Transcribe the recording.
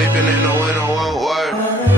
Sleeping in the winter won't work.